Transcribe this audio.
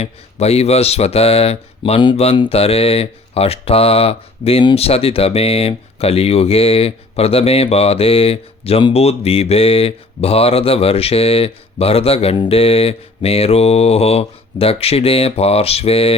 Vaivasvata மன்வந்தரே அஷ்டாவிம்சதிதமே கலியுகே பிரதமே Badhe ஜம்பூத்வீபே பாரதவர்ஷே பரதகண்டே மேரோः தக்ஷிணே பார்ஷ்வே.